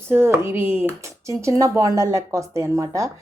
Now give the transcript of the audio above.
ఇవి చిన్న చిన్న బోండాలు లెక్క వస్తాయి అన్నమాట.